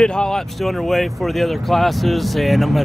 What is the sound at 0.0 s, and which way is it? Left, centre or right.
Speech, centre.